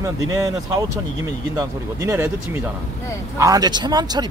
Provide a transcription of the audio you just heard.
니네는 4, 5천 이기면 이긴다는 소리고 니네 레드팀이잖아. 네. 아, 근데 최만철이.